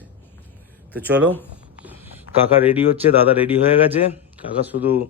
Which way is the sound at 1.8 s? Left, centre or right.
Centre.